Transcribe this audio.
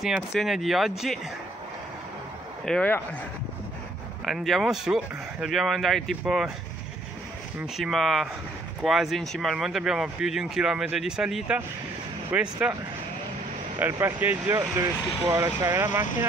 Destinazione di oggi e ora andiamo su, dobbiamo andare tipo in cima, quasi in cima al monte, abbiamo più di un chilometro di salita. Questo è il parcheggio dove si può lasciare la macchina.